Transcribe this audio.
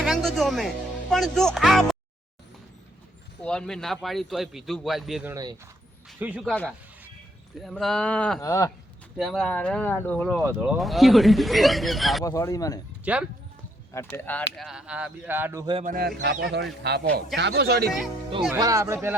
રંગ જોમે, પણ જો આ ઓન મેં ના પાડી તોય પીધું બોલ બે જણાએ. શું શું કાકા? તેમરા. હા. તેમરા, અરે આ ડોહલો અધળો થાપો છોડી મને. કેમ? આ ડોહે મને થાપો છોડી, થાપો. થાપો છોડી હતી તો ઉપર આપણે પેલા.